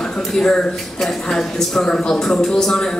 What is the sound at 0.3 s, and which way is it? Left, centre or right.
Speech, centre.